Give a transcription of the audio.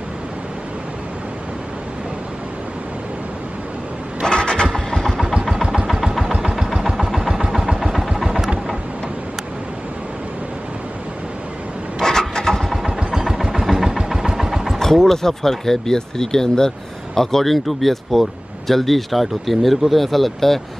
थोड़ा सा फ़र्क है BS3 के अंदर according to BS4, जल्दी स्टार्ट होती है। मेरे को तो ऐसा लगता है।